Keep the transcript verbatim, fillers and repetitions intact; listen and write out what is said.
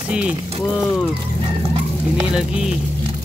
Wow. Ini lagi.